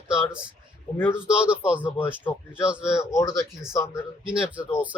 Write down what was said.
Taraftarız. Umuyoruz daha da fazla bağış toplayacağız ve oradaki insanların bir nebze de olsa